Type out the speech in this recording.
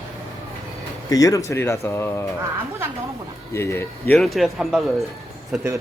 그 여름철이라서. 아, 안부장도 오는구나. 예예. 여름철에서 함박을 선택을.